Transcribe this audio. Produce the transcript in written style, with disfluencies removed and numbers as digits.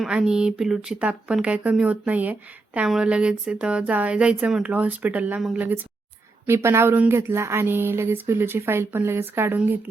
आणि पिलूची ताप पण काही कमी होत नाही आहे, त्यामुळं लगेच इथं जायचं म्हटलं हॉस्पिटलला. मग लगेच मी पण आवरून घेतला आणि लगेच पिलूची फाईल पण लगेच काढून घेतली.